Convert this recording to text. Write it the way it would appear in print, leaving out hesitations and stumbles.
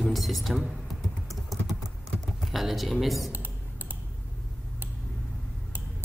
System, College MS.